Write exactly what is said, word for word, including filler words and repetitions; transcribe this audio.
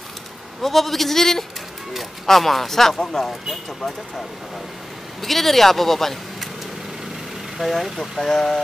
Mau Bapak bikin sendiri nih? Iya. Ah, masa? Di toko nggak ada, coba aja cari kalau ada. Bikinnya dari apa Bapak nih? Kayak itu, kayak.